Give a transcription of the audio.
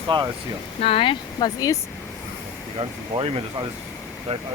Da ist hier. ไหน Was ist? Die ganzen Bäume, das alles bleibt.